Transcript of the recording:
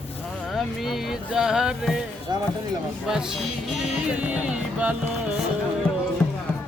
আমি যাহারে বাসি ভালো।